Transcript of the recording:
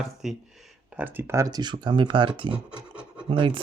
Partii, partii, partii, szukamy partii. No i co?